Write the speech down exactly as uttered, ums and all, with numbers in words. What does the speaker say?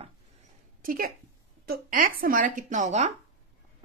ठीक है। तो x हमारा कितना होगा?